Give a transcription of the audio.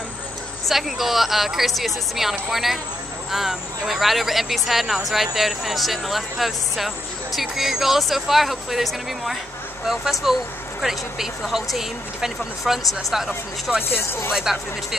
Second goal, Kirsty assisted me on a corner. It went right over Impey's head, and I was right there to finish it in the left post. So 2 career goals so far. Hopefully there's going to be more. Well, first of all, the credit should be for the whole team. We defended from the front, so that started off from the strikers all the way back through the midfield.